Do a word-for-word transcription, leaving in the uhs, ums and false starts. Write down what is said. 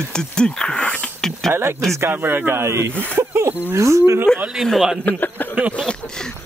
I like this camera guy. All in one.